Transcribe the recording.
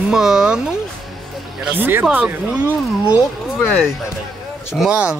Mano, que bagulho louco, velho. Mano,